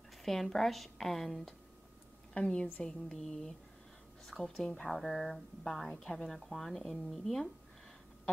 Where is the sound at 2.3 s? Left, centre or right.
Centre.